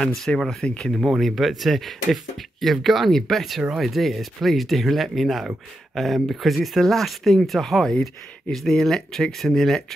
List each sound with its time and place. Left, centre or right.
0.0 s speech: centre
0.7 s speech: centre
1.2 s speech: centre